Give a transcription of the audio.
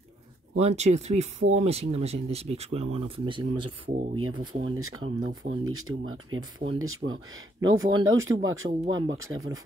1, 2, 3, 4 missing numbers in this big square. One of the missing numbers are 4. We have a 4 in this column, no 4 in these two boxes. We have a 4 in this row, no 4 in those two boxes, so one box left for the